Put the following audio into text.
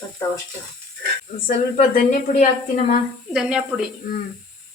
ಬರ್ತಾವಷ್ಟು. ಸ್ವಲ್ಪ ಧನ್ಯ ಪುಡಿ ಹಾಕ್ತೀನಮ್ಮ. ಧನಿಯಾ ಪುಡಿ. ಹ್ಞೂ.